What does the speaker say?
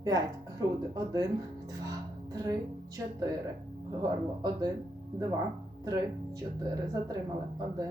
5. Груди. 1, 2, 3, 4. Горло. 1, 2, 3, 4. Затримали. 1.